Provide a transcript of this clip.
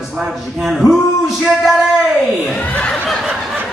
As loud as you can. Who's your daddy?